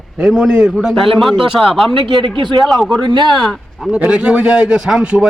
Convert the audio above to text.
এই মনির ফুটাঙ্গি। তাহলে মাদ্দ সাহেব, আপনি কি এটা কিছু এলাও করুন না? এটা কি হয়ে যায় যে শামসু।